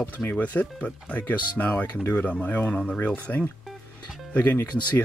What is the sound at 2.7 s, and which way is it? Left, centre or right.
Speech, left.